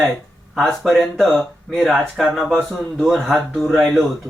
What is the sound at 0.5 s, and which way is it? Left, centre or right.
Speech, centre.